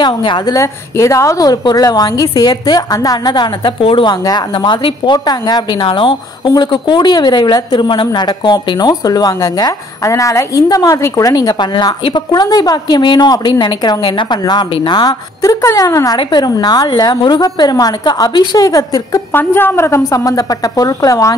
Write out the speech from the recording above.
அவங்க அதுல ஏதாவது ஒரு பொருளை வாங்கி சேர்த்து அந்த அன்னதானத்தை போடுவாங்க. அந்த மாதிரி போட்டாங்க அப்படின்னாலும் உங்களுக்கு கூடிய விரைவில் திருமணம் நடக்கும் அப்படின்னும் சொல்லுவாங்கங்க. அதனால இந்த மாதிரி கூட நீங்க பண்ணலாம். இப்ப குழந்தை பாக்கியம் வேணும் அப்படின்னு நினைக்கிறவங்க என்ன பண்ணலாம் அப்படின்னா, திருக்கல்யாணம் நடைபெறும் நாள்ல முருகப்பெருமானுக்கு அபிஷேகத்திற்கு பஞ்சாமிரதம் சம்பந்தப்பட்ட பொருட்களை வாங்கி